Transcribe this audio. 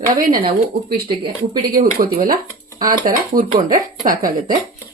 ರವೆನ ನಾವು ಉಪ್ಪಿಟ್ಟಿಗೆ ಹುರ್ಕೋತೀವಲ್ಲ, ಆ ತರ ಹುರ್ಕೊಂಡ್ರೆ ಸಾಕಾಗುತ್ತೆ.